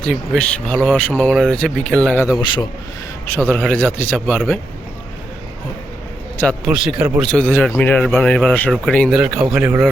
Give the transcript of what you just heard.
বেশ ভালো হওয়ার সম্ভাবনা রয়েছে। বিকেল নাগাদ অবশ্য সদরঘাটে যাত্রী চাপ বাড়বে। চাঁদপুর, শিকারপুর, চৌধুরীহাট, মিনার, বানারীপাড়া, স্বরূপকাঠি, ইন্দ্রার, কাউখালী, হোলার।